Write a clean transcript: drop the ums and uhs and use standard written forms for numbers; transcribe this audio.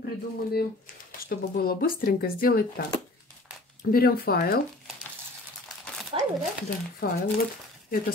Придумали, чтобы было быстренько, сделать так. Берем файл. Файл, да? Да, файл. Вот это.